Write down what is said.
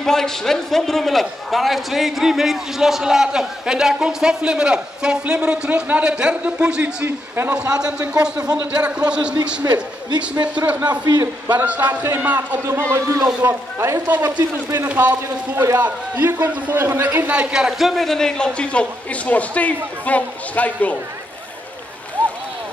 Bike Sven van Brummelen. Maar hij heeft 2, 3 metertjes losgelaten. En daar komt Van Vlimmeren. Van Vlimmeren terug naar de derde positie. En dat gaat hem ten koste van de derde crossers Niek Smit. Niek Smit terug naar 4. Maar er staat geen maat op de man uit Nuland hoor. Hij heeft al wat titels binnengehaald in het voorjaar. Hier komt de volgende in Nijkerk. De Midden-Nederland titel is voor Steve van Schijndel.